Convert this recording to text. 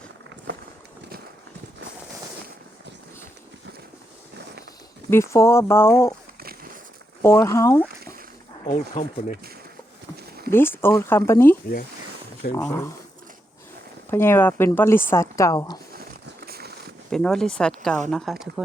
Before about old house. Old company. This old company. Yeah. Same, same. พ่อใหญ่ว่าเป็นบริษัทเก่า เป็นบริษัทเก่านะคะทุกคน